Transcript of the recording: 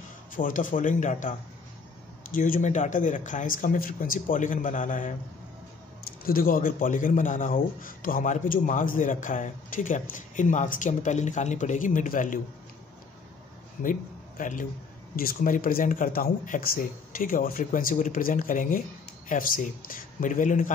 For the following data. ये जो मैं डाटा दे रखा है इसका हमें फ्रीक्वेंसी पॉलीगन बनाना है। तो देखो अगर पॉलीगन बनाना हो तो हमारे पे जो मार्क्स दे रखा है, ठीक है, इन मार्क्स की हमें पहले निकालनी पड़ेगी मिड वैल्यू जिसको मैं रिप्रेजेंट करता हूँ एक्स से, ठीक है, और फ्रीक्वेंसी को रिप्रेजेंट करेंगे एफ से। मिड वैल्यू निकाल।